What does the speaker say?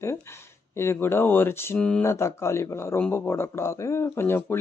இது கூட ஒரு சின்ன தக்காளி பழம், ரொம்ப போடக்கூடாது, கொஞ்சம் புளி.